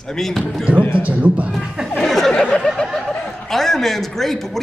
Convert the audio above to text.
I mean, Drop the chalupa. Iron Man's great, but what